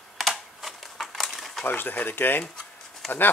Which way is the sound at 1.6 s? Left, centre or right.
Left.